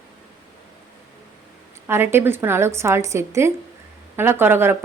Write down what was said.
அரை table spoon அளவுக்கு salt சேர்த்து நல்லா கொரகொரப்பாக.